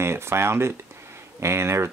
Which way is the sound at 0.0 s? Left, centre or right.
Right.